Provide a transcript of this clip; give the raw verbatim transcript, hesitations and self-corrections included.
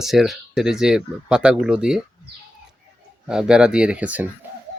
গাছের যে পাতাগুলো দিয়ে বেড়া দিয়ে রেখেছেন।